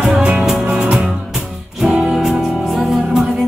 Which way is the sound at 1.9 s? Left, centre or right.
Right.